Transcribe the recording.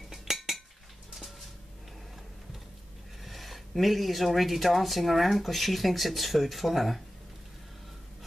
Millie is already dancing around because she thinks it's food for her.